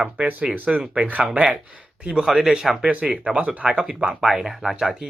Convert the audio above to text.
มเปี้ยนส์ลีกซึ่งเป็นครั้งแรกที่พวกเขาได้เล่นแชมเปี้ยนส์ลีกแต่ว่าสุดท้ายก็ผิดหวังไปนะหลังจากที่